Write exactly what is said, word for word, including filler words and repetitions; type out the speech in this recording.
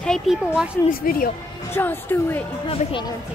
Hey people watching this video, just do it. You probably can't even see.